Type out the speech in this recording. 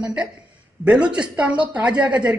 అంటే బెలూచిస్తాన్లో తాజాగా జరిగిన.